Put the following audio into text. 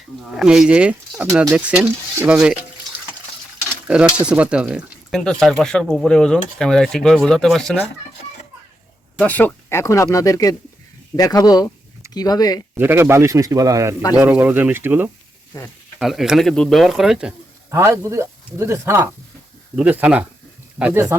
এই যে আপনারা দেখছেন, এভাবে রসটা চুবাতে হবে। কিন্তু 400-500-র উপরে ওজন, ক্যামেরায় ঠিকভাবে বোঝাতে পারছে না। দর্শক, এখন আপনাদেরকে দেখাবো কিভাবে যেটাকে বালিশ মিষ্টি বলা হয় আর কি, বড় বড় যে মিষ্টিগুলো। হ্যাঁ। আর এখানে কি দুধ ব্যবহার করা হয়েছে? হ্যাঁ, দুধের ছানা। দুধের ছানা। দুধের ছানা।